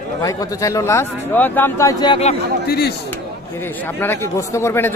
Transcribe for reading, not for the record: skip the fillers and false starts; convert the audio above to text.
ভাই কত চাইলো লাস্ট? দাম চাইছে 1,30,000। 30। আপনারা কি গোস্ত করবেন?